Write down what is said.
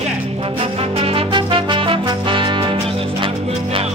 (no speech)